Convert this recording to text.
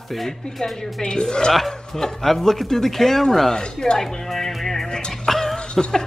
Because your face. I'm looking through the camera. You're like.